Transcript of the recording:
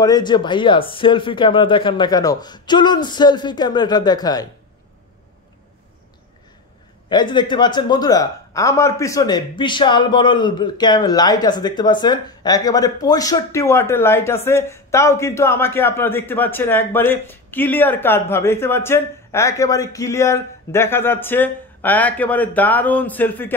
করে যে ভাইয়া সেলফি ক্যামেরা দেখান না কেন, চলুন সেলফি ক্যামেরাটা দেখাই। এই যে দেখতে পাচ্ছেন বন্ধুরা, আমার পিছনে বিশাল বড় লাইট আছে, দেখতে পাচ্ছেন একেবারে 65 ওয়াটের লাইট আছে, তাও কিন্তু আমাকে আপনারা দেখতে পাচ্ছেন একবারে ক্লিয়ার কাট ভাবে দেখতে পাচ্ছেন, একেবারে ক্লিয়ার দেখা যাচ্ছে, একেবারে দারুণ সেলফি।